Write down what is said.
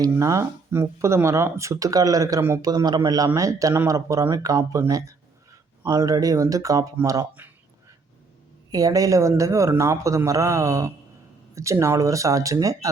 30 மரம் சுற்றுக்காடில் இருக்கிற 30 மரம் எல்லாமே தென்னை மரம் பூராமே காப்புங்க. ஆல்ரெடி வந்து காப்பு மரம். இடையில வந்துங்க ஒரு 40 மரம் வச்சு 4 வருஷம் ஆச்சுங்க.